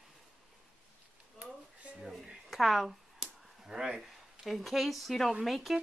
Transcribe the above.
Okay. Kyle. All right. In case you don't make it.